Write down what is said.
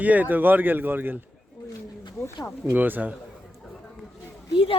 ইয়ে তো গরগেল গরগেল গোসা।